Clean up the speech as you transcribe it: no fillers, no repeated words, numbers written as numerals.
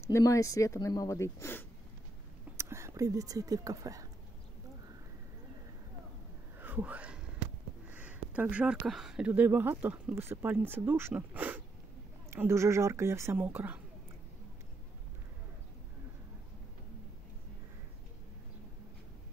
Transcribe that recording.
Немає світа, нема води. Прийдеться йти в кафе. Фух. Так жарко, людей багато, в усипальниці душно. Дуже жарко, я вся мокра.